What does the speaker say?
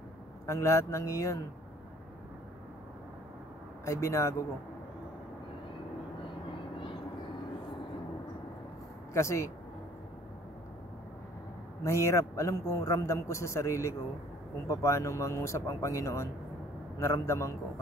Ang lahat ng iyon ay binago ko. Kasi mahirap, alam ko, ramdam ko sa sarili ko kung paano mangusap ang Panginoon. Naramdaman ko.